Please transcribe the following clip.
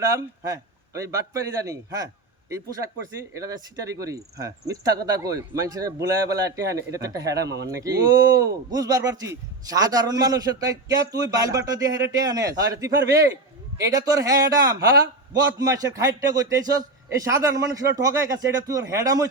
হ্যাঁ। আমি বাটপারি জানি। হ্যাঁ। এই পোশাক পরছি, এটা সিটারি করি। হ্যাঁ। মিথ্যা কথা কই মানুষের বুলায় বেলায় টেহানে, এটা তো একটা হেডাম আমার নাকি। ও বুঝবার পারছি, সাধারণ মানুষের তাই কে তুই বাইল বাটা দিয়ে হেরে টেয়া নেস। হ্যাঁ, এটা তুই পারবি? এটা তোর হেডাম। হ্যাঁ। বদমাসের খাইটটা কইতেছস, এই সাধারণ মানুষরা ঠকায় গেছে, এটা তুই হেডাম।